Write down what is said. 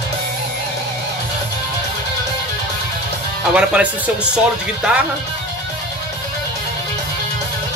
Agora parece ser um solo de guitarra.